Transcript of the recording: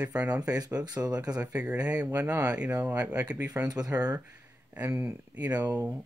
A friend on Facebook, so because I figured, hey, why not? You know, I could be friends with her, and, you know,